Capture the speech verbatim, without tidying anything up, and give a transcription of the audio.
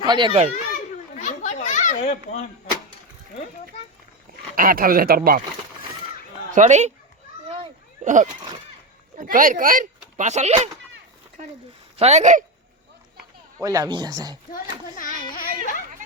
ખડીએ ગઈ. આ થાવ જાય તાર બાપ. સોરી, કર કર, પાછળ લે. સડે ગઈ. ઓલા આવી જશે.